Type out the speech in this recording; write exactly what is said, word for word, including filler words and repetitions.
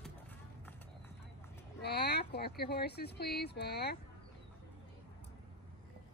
Walk, walk your horses, please. Walk.